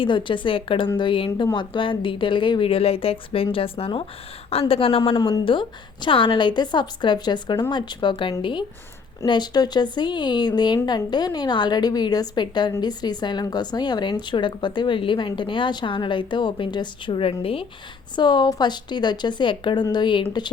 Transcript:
ఇది వచ్చేసి ఎక్కడుందో ఏంటో మొత్తం డీటెయిల్గా ఈ వీడియోలో అయితే ఎక్స్ప్లెయిన్ చేస్తాను. అంతకన్నా మన ముందు ఛానల్ అయితే సబ్స్క్రైబ్ చేసుకోవడం మర్చిపోకండి. నెక్స్ట్ వచ్చేసి ఇది ఏంటంటే నేను ఆల్రెడీ వీడియోస్ పెట్టానండి శ్రీశైలం కోసం. ఎవరైనా చూడకపోతే వెళ్ళి వెంటనే ఆ ఛానల్ అయితే ఓపెన్ చేసి చూడండి. సో ఫస్ట్ ఇది వచ్చేసి ఎక్కడుందో ఏంటో.